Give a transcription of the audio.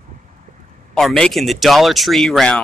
Are making the Dollar Tree round.